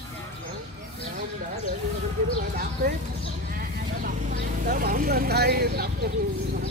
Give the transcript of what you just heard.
Không đỡ được, bên kia nó lại đạp tiếp. Đỡ bổng lên đây đập.